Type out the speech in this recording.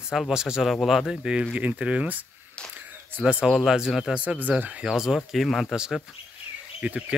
Sal boshqacharoq bo'ladi bu yilgi intervyumiz. Sizlar savollarni jo'natasizlar, bizlar yozib olib, keyin montaj qilib YouTube'ga.